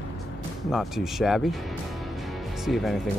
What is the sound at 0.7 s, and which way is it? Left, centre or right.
Speech, centre.